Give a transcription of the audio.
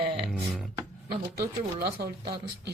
난 어떨 줄 몰라서 일단.